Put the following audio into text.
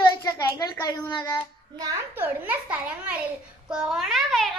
വെച്ച് കൈകൾ കഴുകുന്നത്? നാം തൊടുന്ന സ്ഥലങ്ങളിൽ കൊറോണ വൈറസ്.